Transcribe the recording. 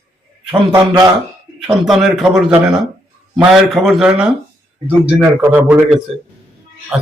সন্তানরা সন্তানের খবর জানে না, মায়ের খবর জানে না। দুর্দিনের কথা বলে গেছে।